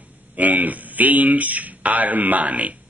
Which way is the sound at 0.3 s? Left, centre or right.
Right.